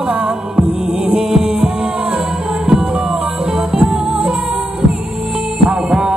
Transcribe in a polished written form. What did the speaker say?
นางมี เข้าพอ